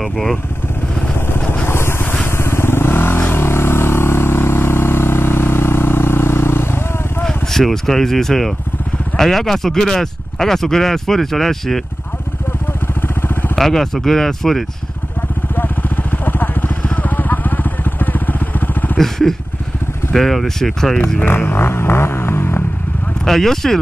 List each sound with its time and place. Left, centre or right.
0.0 s speech: centre
1.7 s vehicle: left
7.2 s speech: centre
13.0 s vehicle: left
13.6 s speech: centre
15.5 s vehicle: left
18.9 s speech: centre
21.3 s a sound: left
23.2 s speech: centre